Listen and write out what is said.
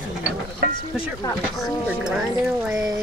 Push it really hard. We're grinding away.